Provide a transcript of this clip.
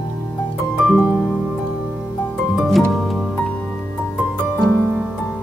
(no speech)